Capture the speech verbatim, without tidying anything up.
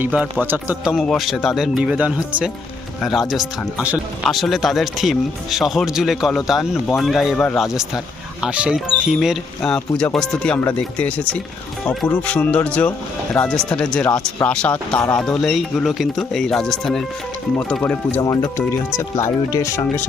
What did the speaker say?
এইবার পঁচাত্তরতম বর্ষে তাদের নিবেদন হচ্ছে রাজস্থান। আসলে আসলে তাদের থিম শহর জুড়ে কলতান, বনগাঁয় এবার রাজস্থান। আর সেই থিমের পূজা প্রস্তুতি আমরা দেখতে এসেছি। অপরূপ সৌন্দর্য, রাজস্থানের যে রাজপ্রাসাদ তার আদলেইগুলো কিন্তু এই রাজস্থানের মতো করে পূজা মণ্ডপ তৈরি হচ্ছে প্লাইউডের সঙ্গে।